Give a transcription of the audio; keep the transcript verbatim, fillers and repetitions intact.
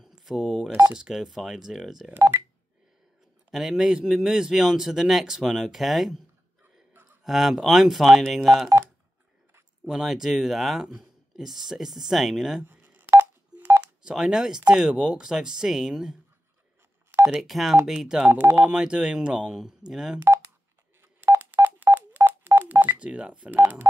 Four, let's just go five zero zero. And it moves, it moves me on to the next one, okay? Um, but I'm finding that when I do that, it's, it's the same, you know? So I know it's doable 'cause I've seen that it can be done, but what am I doing wrong, you know? Just do that for now.